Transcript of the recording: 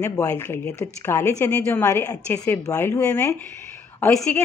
Boil कर लिया। तो काले चने जो हमारे अच्छे से बॉईल हुए हैं और इसी के।